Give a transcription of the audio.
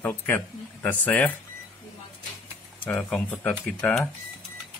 AutoCAD. Kita save ke komputer kita.